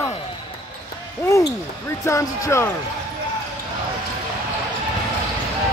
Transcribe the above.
Ooh, three times the charm.